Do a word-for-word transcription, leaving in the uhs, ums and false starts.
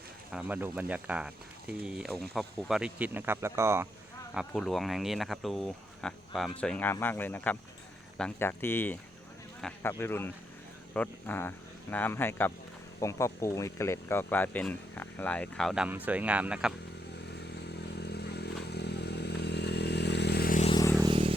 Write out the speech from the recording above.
เรามาดูบรรยากาศที่องค์พ่อปู่ปาริจิตนะครับ แล้วก็อ่าภูหลวงแห่งนี้นะครับ ดูอ่ะความสวยงามมากเลยนะครับ หลังจากที่ อ่ะพระวิรุณ รดอ่าน้ำให้กับองค์พ่อปู่มีเกล็ดก็กลายเป็นอ่ะลายขาวดำสวยงามนะครับ